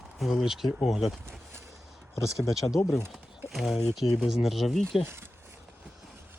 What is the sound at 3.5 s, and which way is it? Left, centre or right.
Speech, centre.